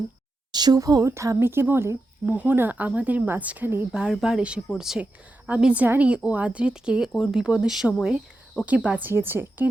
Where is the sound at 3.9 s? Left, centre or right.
Centre.